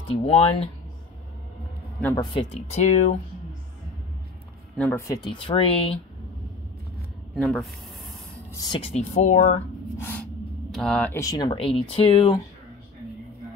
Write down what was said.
51, number 52, number 53, number 64, issue number 82.